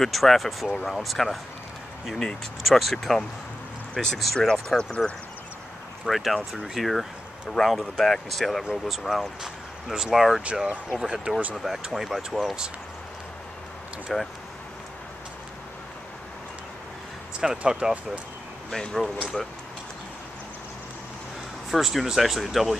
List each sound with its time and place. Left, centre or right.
0.0 s speech: centre
3.9 s speech: centre
6.0 s speech: centre
9.4 s speech: centre
10.4 s speech: right
11.5 s speech: centre
14.1 s speech: centre
17.4 s speech: centre
18.7 s speech: centre
21.6 s speech: centre